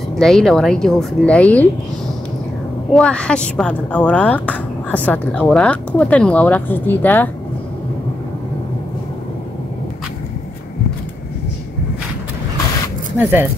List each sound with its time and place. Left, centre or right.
0.1 s speech: centre
2.9 s speech: centre
13.2 s speech: centre